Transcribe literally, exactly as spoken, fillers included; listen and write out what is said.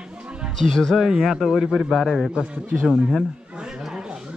चिसो छ यहाँ त, वरिपरि बारे भए कस्तो चिसो हुन्थेन।